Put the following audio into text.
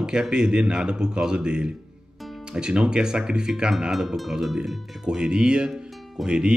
Quer perder nada por causa dele. A gente não quer sacrificar nada por causa dele. É correria, correria.